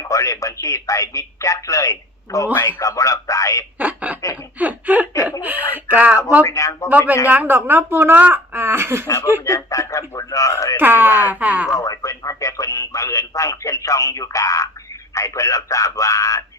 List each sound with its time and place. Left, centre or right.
0.0 s speech: left
2.6 s a man's voice: left
2.9 s speech: left
3.8 s speech: right
5.1 s speech: left
5.4 s speech: right
6.4 s speech: left
7.3 s speech: right
9.4 s speech: left
10.8 s speech: right
11.7 s speech: left